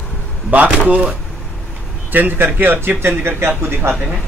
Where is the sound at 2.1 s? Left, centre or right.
Right.